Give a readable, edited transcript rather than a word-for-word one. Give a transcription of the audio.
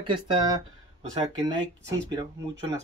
Que está, o sea, que Nike se inspiró mucho en las